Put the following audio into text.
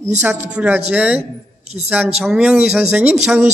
인사트 프라제 기산 정명희 선생님.